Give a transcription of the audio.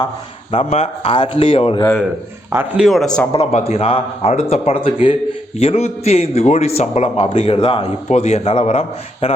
நம்ம அட்லி அவர்கள். அட்லியோட சம்பளம் பார்த்தீங்கன்னா அடுத்த படத்துக்கு 75 கோடி சம்பளம் அப்படிங்கிறது தான் இப்போதைய நிலவரம். ஏன்னா